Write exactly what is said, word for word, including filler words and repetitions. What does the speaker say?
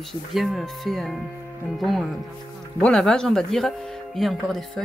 J'ai bien fait un, un bon, un bon lavage, on va dire. Il y a encore des feuilles.